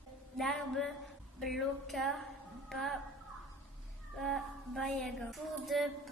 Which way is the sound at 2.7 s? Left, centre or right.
Centre.